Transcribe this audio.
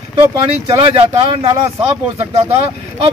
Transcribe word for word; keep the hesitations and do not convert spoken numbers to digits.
तो पानी चला जाता, नाला साफ हो सकता था। अब।